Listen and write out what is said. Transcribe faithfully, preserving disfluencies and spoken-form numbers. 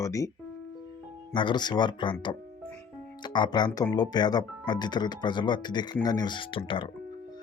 నగర శివారు ప్రాంతం. ఆ ప్రాంతంలో పేద మధ్యతరగతి ప్రజలు అత్యధికంగా నివసిస్తుంటారు.